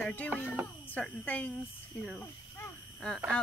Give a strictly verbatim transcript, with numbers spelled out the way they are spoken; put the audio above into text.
They're doing certain things, you know, uh, out.